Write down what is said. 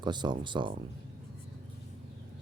ก็22